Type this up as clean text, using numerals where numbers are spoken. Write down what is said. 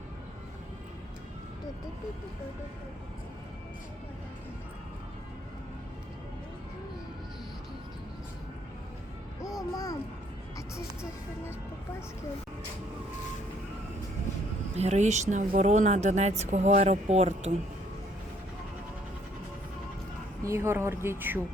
О, мам, а це що у нас по Пасхи? Героїчна оборона Донецького аеропорту. Ігор Гордійчук.